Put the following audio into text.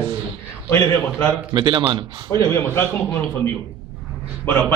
Hoy les voy a mostrar. Mete la mano. Hoy les voy a mostrar cómo comer un fondue. Bueno,